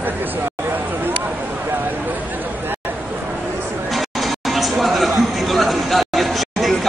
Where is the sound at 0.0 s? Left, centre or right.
Right.